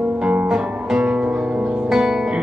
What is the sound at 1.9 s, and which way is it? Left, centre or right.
Music, centre.